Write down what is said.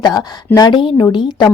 ನಡೆ ನುಡಿ ತಮ್ಮ.